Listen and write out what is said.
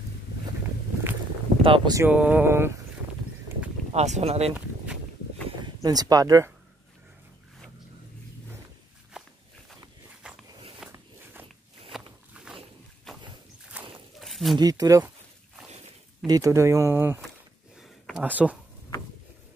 Tapos yung aso natin. Doon si Father. Dito daw. Dito daw yung aso.